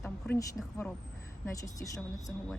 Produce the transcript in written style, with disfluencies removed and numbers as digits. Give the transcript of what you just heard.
Там хронічних хвороб, найчастіше вони це говорять.